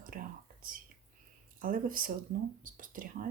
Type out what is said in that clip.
Реакцій. Але ви все одно спостерігаєте.